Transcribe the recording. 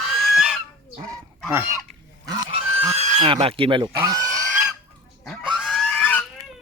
อ่ะ ปากกินไปลูก